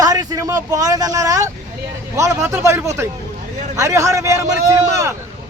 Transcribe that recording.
Hari cinema బాగాలేదన్నారా వాళ్ళ బద్దలు పగిలిపోతాయి. Harihara Veeramallu cinema.